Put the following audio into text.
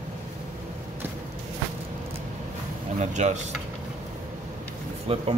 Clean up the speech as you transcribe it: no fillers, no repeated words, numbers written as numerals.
And adjust. You flip them.